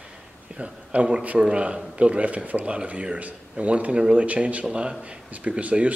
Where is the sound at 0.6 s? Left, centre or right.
Right.